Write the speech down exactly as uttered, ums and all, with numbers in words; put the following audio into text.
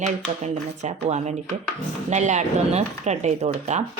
അഴുക്കൊക്കെ ഉണ്ടെന്ന് വെച്ചാൽ പോകാൻ വേണ്ടിയിട്ട് ഒന്ന് എല്ലായിടത്തും ഒന്ന് സ്പ്രെഡ് ചെയ്ത് കൊടുക്കാം.